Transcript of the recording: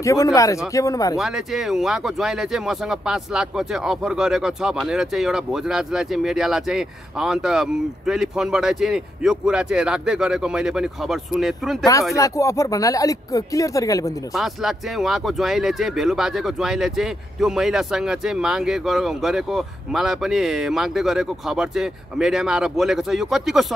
के भन्नु भएको रहेछ? के भन्नु भएको? उहाँले चाहिँ उहाँको ज्वाइँले चाहिँ मसँग 5 लाखको चाहिँ अफर गरेको छ भनेर चाहिँ एउटा भोजराजलाई चाहिँ मिडियालाई चाहिँ अन्त टेलिफोनबाट चाहिँ यो कुरा चाहिँ राख्दै गरेको मैले पनि खबर सुने। तुरुन्तै 5 लाखको अफर भन्नाले अलिक क्लियर तरिकाले भनिदिनुहोस्। 5 लाख चाहिँ उहाँको ज्वाइँले चाहिँ भेलु बाजेको ज्वाइँले चाहिँ त्यो महिलासँग चाहिँ मागे गरेको मलाई पनि माग्दै गरेको खबर चाहिँ मिडियामा आएर बोलेको छ। यो कतिको